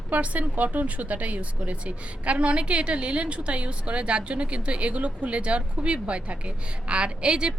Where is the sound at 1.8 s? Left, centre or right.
Right.